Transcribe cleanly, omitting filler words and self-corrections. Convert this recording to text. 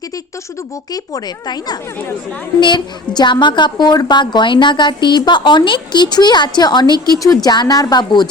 তো শুধু বকেই পড়ে, তাই না? জামা কাপড় বা গয়নাগাটি বা অনেক কিছুই আছে, অনেক কিছু জানার বা বোঝার।